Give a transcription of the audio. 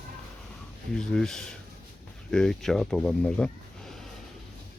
%100 kağıt olanlardan.